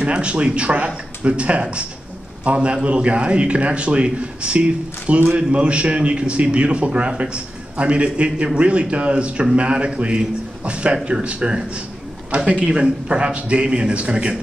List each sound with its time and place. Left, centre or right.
0.0 s a man's voice: right